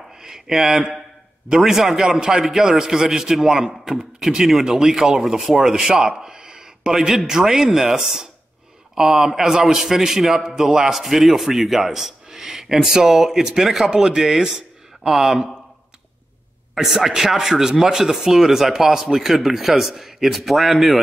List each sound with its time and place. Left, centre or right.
0.2 s speech: centre
5.9 s a sound: centre
6.9 s speech: centre
16.7 s speech: centre